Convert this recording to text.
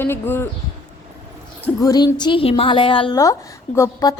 గురించి హిమాలయాల్లో గొప్ప.